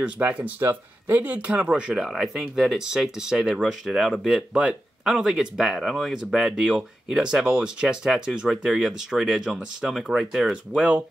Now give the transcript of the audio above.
Back and stuff, they did kind of rush it out. I think that it's safe to say they rushed it out a bit, but I don't think it's bad. I don't think it's a bad deal. He does have all of his chest tattoos right there. You have the straight edge on the stomach right there as well.